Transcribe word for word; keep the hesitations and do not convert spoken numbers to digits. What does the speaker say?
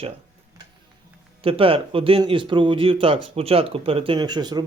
Тепер один із проводів, так, спочатку, перед тим як щось робити.